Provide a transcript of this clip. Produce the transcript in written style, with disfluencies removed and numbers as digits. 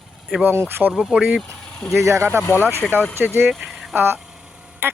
এবং সর্বোপরি যে জায়গাটা বলার সেটা হচ্ছে যে।